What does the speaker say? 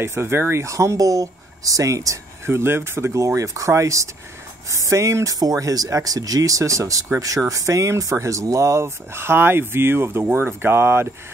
A very humble saint who lived for the glory of Christ, famed for his exegesis of Scripture, famed for his love, high view of the Word of God.